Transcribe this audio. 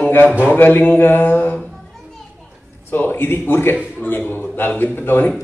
భోగలింగ. So ఇది ఊరికే మీకు నాలుగు వినిపిద్దామని.